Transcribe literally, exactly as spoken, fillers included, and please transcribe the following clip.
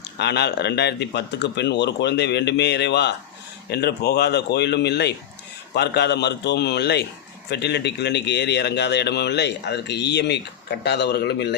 ஆனால் ரெண்டாயிரத்தி பத்துக்கு பின் ஒரு குழந்தை வேண்டுமே இறைவா என்று போகாத கோயிலும் இல்லை, பார்க்காத மருத்துவமும் இல்லை, ஃபெர்டிலிட்டி கிளினிக் ஏறி இறங்காத இடமும் இல்லை, அதற்கு இஎம்ஐ கட்டாதவர்களும் இல்லை.